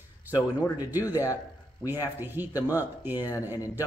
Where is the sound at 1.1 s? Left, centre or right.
Centre.